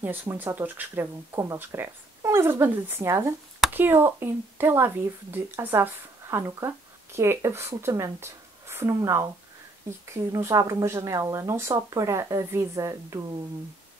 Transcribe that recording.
Conheço muitos autores que escrevam como ele escreve. Um livro de banda desenhada, Kyo in Tel Aviv, de Asaf Hanuka, que é absolutamente fenomenal e que nos abre uma janela não só para a vida do